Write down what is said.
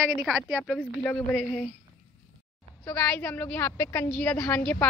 आगे दिखाते हैं, आप लोग इस व्लॉग में बने रहे। सो गाइस हम लोग यहाँ पे कंजीरा धान के पास।